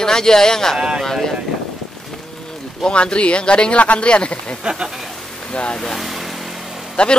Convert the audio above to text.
Aja ya nggak? Ya. Gitu. Oh, ngantri ya, nggak ada yang nyelak antrian. Nggak ada. Tapi.